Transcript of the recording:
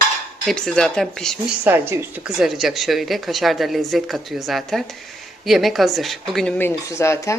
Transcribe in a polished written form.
Hepsi zaten pişmiş. Sadece üstü kızaracak şöyle. Kaşar da lezzet katıyor zaten. Yemek hazır. Bugünün menüsü zaten.